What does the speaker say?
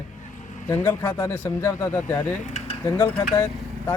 જંગલ ખાતાને સમજાવતા હતા ત્યારે જંગલ ખાતાએ.